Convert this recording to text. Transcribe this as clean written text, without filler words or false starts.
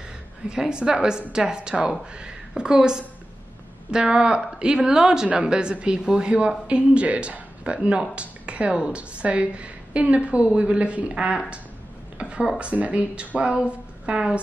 Okay, so that was death toll. Of course, there are even larger numbers of people who are injured but not killed. So in Nepal, we were looking at approximately 12,000.